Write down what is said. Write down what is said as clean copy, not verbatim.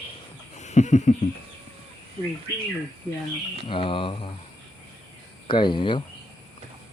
Kai yo.